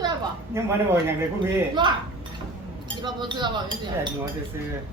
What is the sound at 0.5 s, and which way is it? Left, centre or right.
Speech, centre.